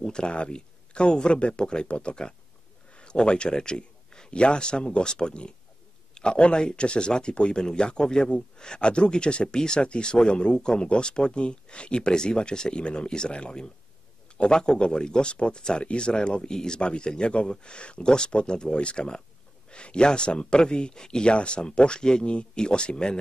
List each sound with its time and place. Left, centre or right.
0.0 s a man's voice: left